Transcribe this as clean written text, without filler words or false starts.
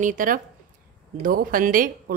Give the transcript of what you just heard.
तरफ 2 फंदे।